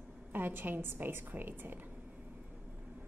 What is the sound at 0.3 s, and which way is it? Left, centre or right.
A woman's voice, right.